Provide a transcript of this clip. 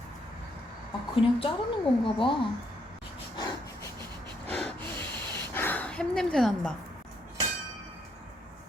아, 그냥 자르는 건가 봐. 햄 냄새 난다.